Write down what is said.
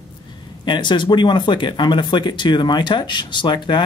And it says, where do you want to flick it? I'm going to flick it to the MyTouch. Select that.